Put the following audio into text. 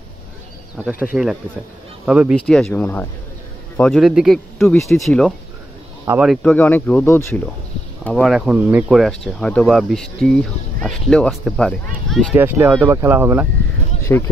আকাশটা সেই লাগতেছে, তবে বৃষ্টি আসবে মনে হয়। ফজরের দিকে একটু বৃষ্টি ছিল, আবার একটু আগে অনেক রোদও ছিল, আবার এখন মেঘ করে আসছে, হয়তো বা বৃষ্টি আসলেও আসতে পারে। বৃষ্টি আসলে হয়তো বা খেলা হবে না, সেই।